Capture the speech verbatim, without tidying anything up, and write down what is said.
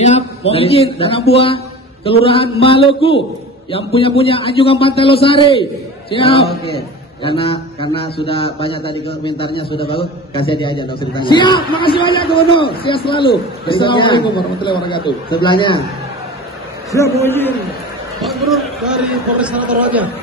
Siap, mohon izin anak buah Kelurahan Maluku yang punya-punya Anjungan Pantai Losari. Siap. Oke. Karena karena sudah banyak tadi komentarnya sudah bagus, kasih dia aja, nggak usah ditanya. Siap, makasih banyak Gubernur. Siap selalu. Assalamualaikum warahmatullahi wabarakatuh. Sebelahnya. Siap, mohon izin Pak Gubernur dari Polres Tana Toraja.